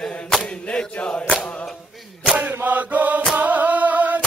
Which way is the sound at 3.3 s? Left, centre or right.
Right.